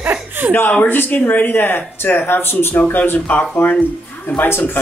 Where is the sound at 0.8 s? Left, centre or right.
Left.